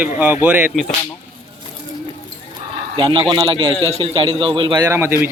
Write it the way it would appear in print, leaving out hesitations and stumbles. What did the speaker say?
गोरे आहेत मित्रांनो. ज्यांना कोणाला घ्यायचे असेल, चाळीसगाव बैल बाजारामध्ये.